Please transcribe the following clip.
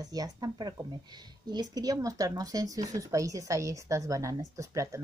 Ya están para comer. Y les quería mostrar, no sé si en sus países hay estas bananas, estos plátanos.